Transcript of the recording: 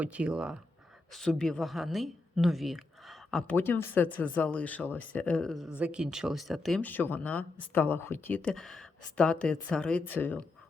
Хотіла собі вагани нові, а потім все це закінчилося тим, що вона стала хотіти стати царицею.